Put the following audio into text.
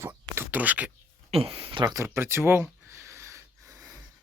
Тут трошки, ну, трактор працював.